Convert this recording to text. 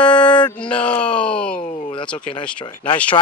No, that's okay. Nice try. Nice try.